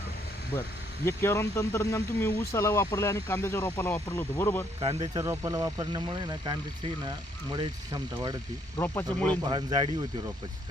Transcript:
बर, हे केरॉन तंत्रज्ञान तुम्ही ऊसाला वापरलं आणि कांद्याच्या रोपाला वापरलं होतं, बरोबर? कांद्याच्या रोपाला वापरण्यामुळे ना कांद्याची ना मुळ्याची क्षमता वाढते. रोपाच्या मुळे. हा, जाडी होती रोपाची.